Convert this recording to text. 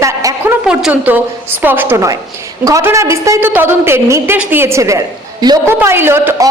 তা এখনো পর্যন্ত স্পষ্ট নয়। ঘটনার বিস্তারিত তদন্তের নির্দেশ দিয়েছে rail. Loco pilot.